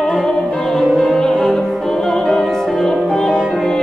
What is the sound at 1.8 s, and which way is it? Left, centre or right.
Opera, centre.